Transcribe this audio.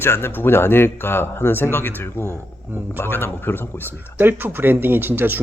않는 부분이 아닐까 하는 생각이 들고 막연한 목표로 삼고 있습니다. 셀프 브랜딩이 진짜.